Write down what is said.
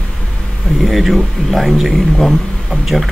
ये जो लाइंस हैं इनको हम ऑब्जेक्ट।